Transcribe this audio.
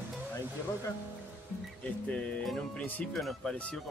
A Inti Roca. En un principio nos pareció